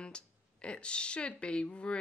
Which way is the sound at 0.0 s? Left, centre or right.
Left.